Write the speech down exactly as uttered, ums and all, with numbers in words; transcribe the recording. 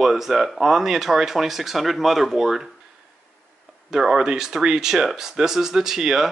Was that on the Atari twenty-six hundred motherboard, there are these three chips. This is the T I A.